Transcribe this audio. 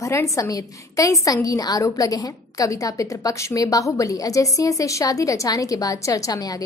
अपहरण समेत कई संगीन आरोप लगे हैं। कविता पितृपक्ष में बाहुबली अजय सिंह से शादी रचाने के बाद चर्चा में आ गई।